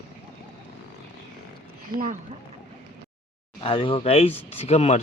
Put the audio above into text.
આ દેખો ગાઈસ, શિખર.